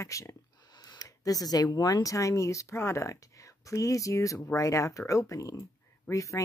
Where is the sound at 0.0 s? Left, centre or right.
Left.